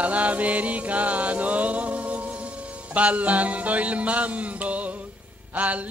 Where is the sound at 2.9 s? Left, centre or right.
Right.